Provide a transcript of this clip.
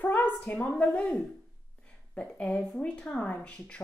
Surprised him on the loo. But every time she